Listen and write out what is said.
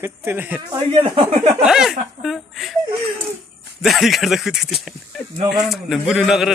दारी काट्दा कुतुकुती लाग्ने। नगर न। बुढो नगर।